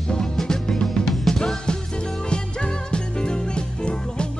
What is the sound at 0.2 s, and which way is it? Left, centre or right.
Music, centre.